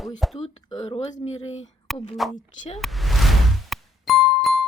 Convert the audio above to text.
Ось тут розміри обличчя.